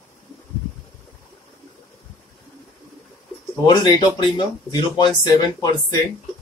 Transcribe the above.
So what is rate of premium? 0.7%.